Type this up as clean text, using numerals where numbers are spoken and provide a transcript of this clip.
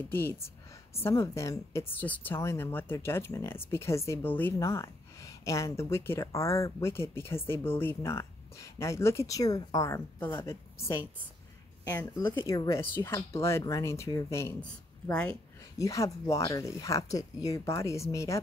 Deeds. Some of them, it's just telling them what their judgment is because they believe not. And the wicked are wicked because they believe not. Now look at your arm, beloved saints, and look at your wrist. You have blood running through your veins, right? You have water that you have to, your body is made up.